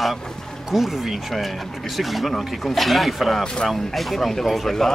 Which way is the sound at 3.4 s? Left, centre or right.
Left.